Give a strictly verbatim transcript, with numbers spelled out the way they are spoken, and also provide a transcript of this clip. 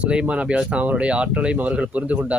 சுலைமான் நபி அலைஹிஸ்ஸலாம் அவருடைய ஆற்றலையும் அவர்கள் புரிந்து கொண்டார்கள்.